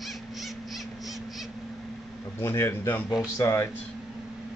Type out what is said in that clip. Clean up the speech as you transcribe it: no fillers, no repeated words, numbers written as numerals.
I've went ahead and done both sides.